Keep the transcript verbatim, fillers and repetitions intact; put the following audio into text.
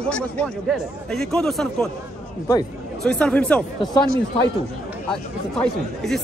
One verse one, you'll get it. Is he God or son of God? He's both. So he's son of himself. The son means title. Uh, it's a title. Is he